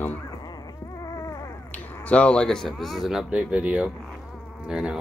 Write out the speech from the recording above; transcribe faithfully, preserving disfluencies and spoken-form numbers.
So, like I said, this is an update video. They're now